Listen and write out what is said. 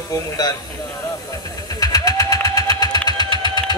Humu ndani.